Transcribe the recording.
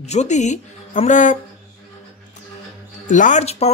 যদি আমরা লার্জ পাওয়ার